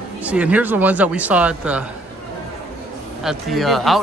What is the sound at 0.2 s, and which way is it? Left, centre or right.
Speech, centre.